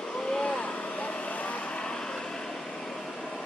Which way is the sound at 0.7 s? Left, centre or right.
Left.